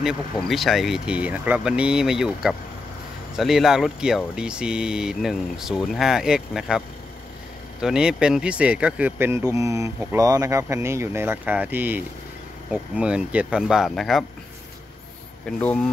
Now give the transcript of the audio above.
นี่พวกผมวิชัยวีทีนะครับ วันนี้มาอยู่กับ สลีลากรถเกี่ยว DC 105X นะครับ ตัวนี้เป็นพิเศษก็คือเป็นดุม 6 ล้อนะครับ คันนี้อยู่ในราคาที่ 67,000 บาทนะครับ เป็นดุม